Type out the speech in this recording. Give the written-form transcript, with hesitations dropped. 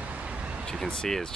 Which you can see is